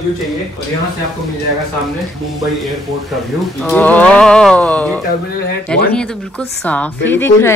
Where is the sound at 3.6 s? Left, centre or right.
Centre.